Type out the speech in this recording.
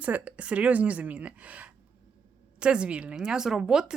Це серйозні зміни. Це звільнення з роботи.